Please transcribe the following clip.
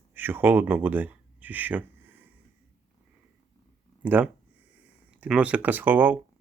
Що холодно буде, чи що? Да? Ти носика сховав?